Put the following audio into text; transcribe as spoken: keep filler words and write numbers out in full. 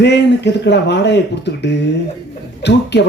கிரேனுக்கு எதுக்குடா வாடகையை கொடுத்துக்கிட்டு தூக்கி.